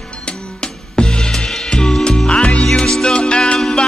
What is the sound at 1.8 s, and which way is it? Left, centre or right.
Music, centre.